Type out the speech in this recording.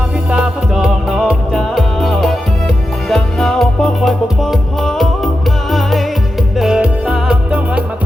พี่ตามพระจองน้องเจ้า ดังเงาก็คอยปกป้องพ้องภัยเดินตามเจ้าหันมา